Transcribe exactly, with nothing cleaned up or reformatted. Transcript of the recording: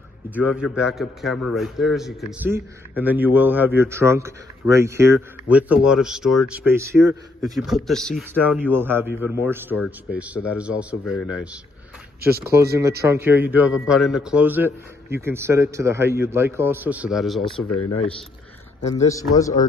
You do have your backup camera right there, as you can see, and then you will have your trunk right here with a lot of storage space here. If you put the seats down, you will have even more storage space, so that is also very nice. Just closing the trunk here, you do have a button to close it. You can set it to the height you'd like also, so that is also very nice. And this was our